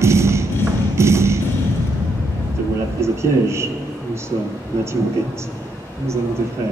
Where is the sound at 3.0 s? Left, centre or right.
Right.